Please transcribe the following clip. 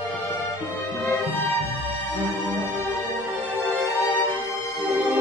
(no speech)